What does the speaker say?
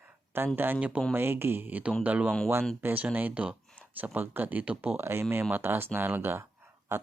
Tandaan niyo pong maigi itong dalawang 1 peso na ito sapagkat ito po ay may mataas na halaga. At